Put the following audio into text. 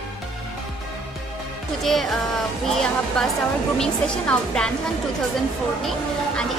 Today we have passed our grooming session of Brand Hunt 2014, and